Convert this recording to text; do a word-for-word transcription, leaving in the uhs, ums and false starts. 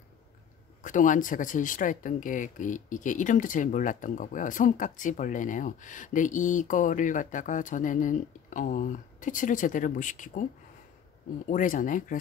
그동안 제가 제일 싫어했던 게 그 이게 이름도 제일 몰랐던 거고요. 솜깍지 벌레네요. 근데 이거를 갖다가 전에는 어, 퇴치를 제대로 못 시키고 음, 오래전에. 그래서.